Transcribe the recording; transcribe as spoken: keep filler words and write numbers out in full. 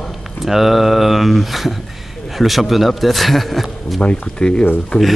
Euh, le championnat peut-être. Bah écoutez, euh, comme